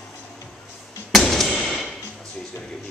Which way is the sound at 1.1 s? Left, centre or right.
Centre.